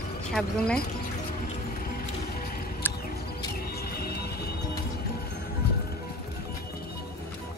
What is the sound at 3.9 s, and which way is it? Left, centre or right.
Music, left.